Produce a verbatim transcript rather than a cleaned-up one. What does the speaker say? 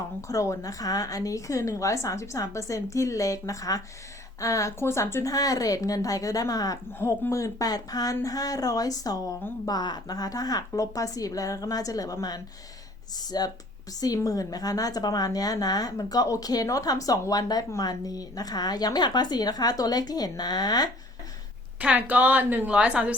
โครนนะคะ อันนี้คือ ร้อยสามสิบสามเปอร์เซ็นต์ที่เล็กนะคะ คูณ สามจุดห้า rate เงินไทยก็ได้มา หกหมื่นแปดพันห้าร้อยสอง บาทนะคะ ถ้าหักลบภาษีแล้วก็น่าจะเหลือประมาณ สี่หมื่นไหมคะ น่าจะประมาณนี้นะ มันก็โอเคเนอะทำสองวันได้ประมาณนี้นะคะ ยังไม่หักภาษีนะคะ ตัวเลขที่เห็นนะ ค่ะก็